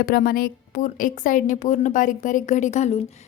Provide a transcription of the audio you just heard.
प्रमाणे एक साईडने पूर्ण बारीक बारीक घडी घालून.